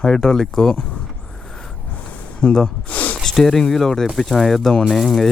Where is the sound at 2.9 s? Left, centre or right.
Left.